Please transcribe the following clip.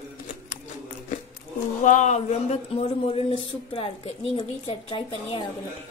வா, ரொம்ப மொறு மொறுன்னு சூப்பராக இருக்குது. நீங்கள் வீட்டில் ட்ரை பண்ணியே ஆகணும்.